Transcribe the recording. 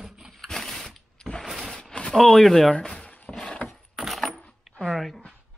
Oh, here they are. All right.